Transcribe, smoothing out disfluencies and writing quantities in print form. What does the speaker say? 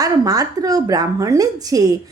માત્ર બ્રાહ્મણને જ છે.